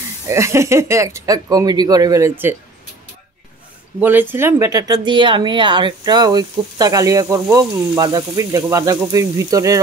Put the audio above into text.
একটা কমেডি করে ফেলেছে। বলেছিলাম ব্যাটারটা দিয়ে আমি আরেকটা ওই কোপ্তা কালিয়া করব বাঁধাকপির। দেখো বাঁধাকপির ভিতরের